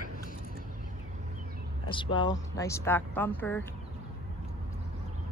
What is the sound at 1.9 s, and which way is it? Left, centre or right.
Speech, centre.